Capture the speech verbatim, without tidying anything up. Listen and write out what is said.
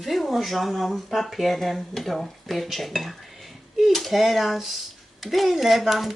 Wyłożoną papierem do pieczenia. I teraz wylewam.